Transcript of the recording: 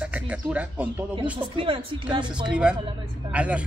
Caricatura, con todo gusto. Que nos escriban, sí, claro, que nos escriban a las